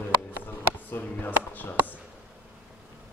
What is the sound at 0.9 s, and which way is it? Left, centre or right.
A man's voice, left.